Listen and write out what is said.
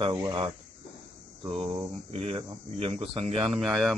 हुआ हाथ। तो ये हमको संज्ञान में आया।